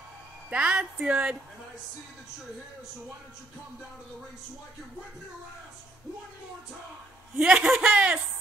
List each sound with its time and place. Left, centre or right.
0.5 s speech: centre
7.3 s speech: centre